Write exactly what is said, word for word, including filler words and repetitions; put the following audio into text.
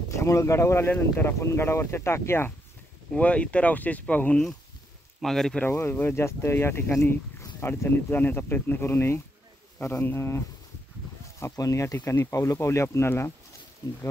त्यामुळं गडावर आल्यानंतर आपण गडावरच्या टाक्या व इतर अवशेष पाहून माघारी फिरावं व जास्त या ठिकाणी अडचणीत जाण्याचा प्रयत्न करू नये, कारण आपण या ठिकाणी पावलं पावली आपणाला.